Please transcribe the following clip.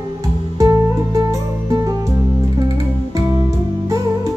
(no speech)